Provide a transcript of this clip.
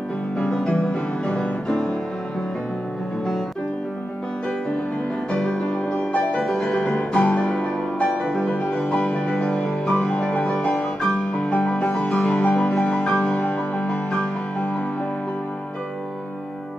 (no speech)